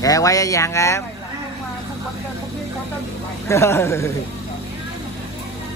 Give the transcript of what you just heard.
Kìa quay ra vàng em.